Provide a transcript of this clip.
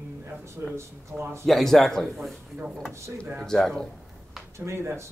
Ephesus and Colossae. Yeah, exactly. Places. You don't really see that. Exactly. So to me, that's